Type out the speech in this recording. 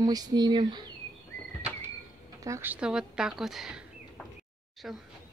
Мы снимем. Так что вот так вот.